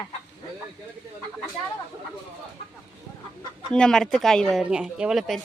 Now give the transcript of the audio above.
இந்த மரத்து காய் வருங்க எவ்வளோ பெருசு.